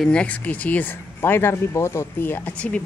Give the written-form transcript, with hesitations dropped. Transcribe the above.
Next की चीज़ पायदार भी बहुत होती है, अच्छी भी।